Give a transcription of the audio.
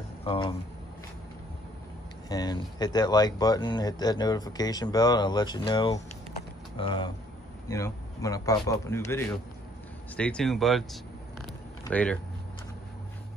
And hit that like button, hit that notification bell, and I'll let you know, when I pop up a new video. Stay tuned, buds. Later.